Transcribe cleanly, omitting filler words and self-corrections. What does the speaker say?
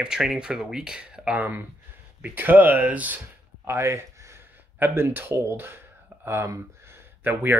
Of training for the week, because I have been told that we are